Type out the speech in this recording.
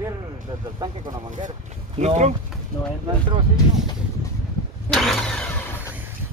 Desde el tanque con la manguera. No, no entra. Sí, no.